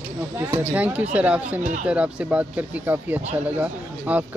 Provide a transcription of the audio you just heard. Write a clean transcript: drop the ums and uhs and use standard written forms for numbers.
Okay sir, thank you sir, आपसे मिलकर, आपसे बात करके काफ़ी अच्छा लगा। आपका।